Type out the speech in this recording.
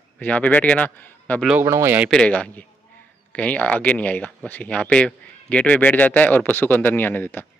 यहाँ पे बैठ गया ना, मैं ब्लॉग बनाऊंगा यहीं पे रहेगा, ये कहीं आगे नहीं आएगा। बस यहाँ पे गेट पे बैठ जाता है और पशु को अंदर नहीं आने देता।